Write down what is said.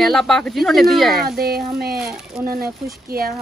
अल्लाह पाक जिन्होंने दिया है दे हमें, उन्होंने खुश किया।